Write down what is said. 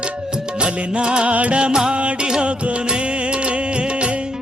ಮಲೆನಾಡ ಮಾಡಿ ಹೋಗೋನೆ.